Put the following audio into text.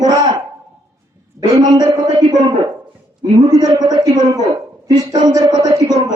কোরআন। বেঈমানদের কথা কি বলবো, ইহুদিদের কথা কি বলবো, খ্রিস্টানদের কথা কি বলবো?